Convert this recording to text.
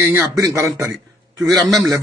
nya birin garantali. Tu verras même les.